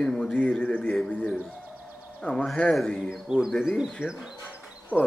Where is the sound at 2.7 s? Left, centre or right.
Centre.